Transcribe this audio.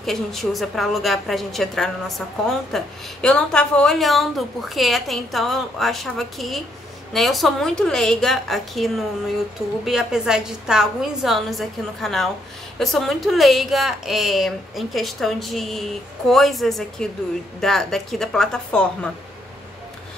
Que a gente usa pra logar, pra gente entrar na nossa conta, eu não tava olhando, porque até então eu achava que, né, eu sou muito leiga aqui no YouTube, apesar de estar alguns anos aqui no canal, eu sou muito leiga em questão de coisas aqui daqui da plataforma.